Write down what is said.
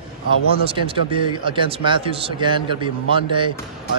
One of those games is going to be against Matthews again, going to be Monday.